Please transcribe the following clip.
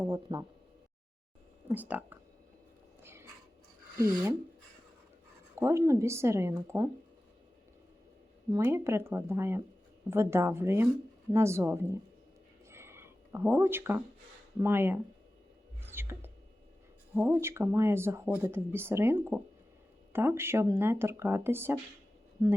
Полотно. Ось так. І кожну бісеринку ми прикладаємо, видавлюємо назовні. Голочка має заходити в бісеринку так, щоб не торкатися.